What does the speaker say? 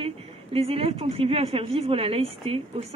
Les élèves contribuent à faire vivre la laïcité au sein.